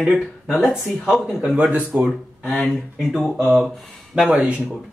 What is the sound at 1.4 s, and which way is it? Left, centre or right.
Speech, centre.